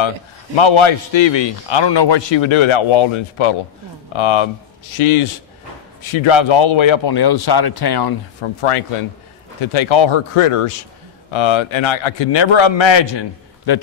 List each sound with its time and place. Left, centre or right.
0.6 s a man's voice: left
6.1 s speech: left
8.4 s speech: left
9.6 s a man's voice: left
11.3 s a man's voice: left